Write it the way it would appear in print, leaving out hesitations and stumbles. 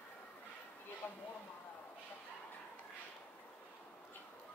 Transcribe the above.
Или это норма?